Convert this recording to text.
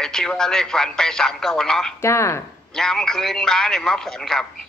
ที่ว่าเลขฝันไป 39 เนาะ จ้า ยามคืนมาเนี่ยมาฝันครับ